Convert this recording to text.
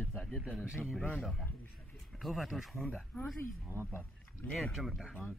是一般的，头发都是红的，脸这么大。